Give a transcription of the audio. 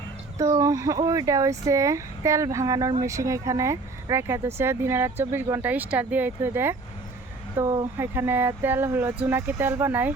তো ওইটা হইছে তেল ভাঙানোর মেশিন, এখানে রেখে দিছে, দিনে রাত 24 ঘন্টা স্টার দিয়ে থই দেয়। তো এখানে তেল হলো জোনাকি তেল বানায়।